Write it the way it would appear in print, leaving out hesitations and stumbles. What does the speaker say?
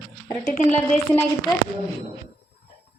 ರೊಟ್ಟಿ ತಿನ್ಲಾರ್ದ ಎಷ್ಟು ದಿನ ಆಗಿತ್ತು?